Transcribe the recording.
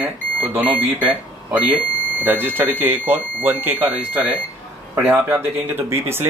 तो दोनों बीप है और ये रजिस्टर के एक और 1K का रजिस्टर है। पर यहाँ पे आप देखेंगे तो बीप इसलिए।